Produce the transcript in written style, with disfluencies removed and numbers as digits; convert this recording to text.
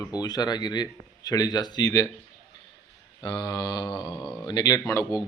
ಸ್ವಲ್ಪ ಹುಷಾರಾಗಿರಿ, ಚಳಿ ಜಾಸ್ತಿ ಇದೆ, ನೆಗ್ಲೆಕ್ಟ್ ಮಾಡೋಕೆ ಹೋಗಿ.